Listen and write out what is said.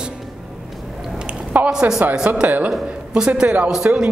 Ao acessar essa tela, você terá o seu link.